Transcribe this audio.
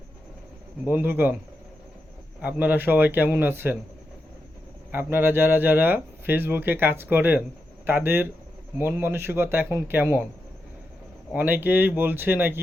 বন্ধুগণ, আপনারা সবাই কেমন আছেন? আপনারা যারা যারা ফেসবুকে কাজ করেন তাদের মন মানসিকতা এখন কেমন? অনেকেই বলছে নাকি।